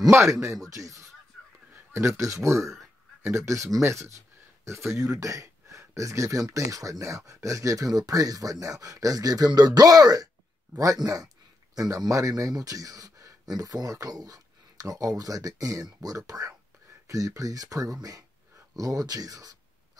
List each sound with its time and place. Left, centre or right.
0.1 s speech: right